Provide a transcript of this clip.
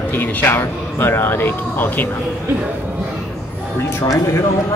Taking a shower, but they all came out. Were you trying to hit a home run?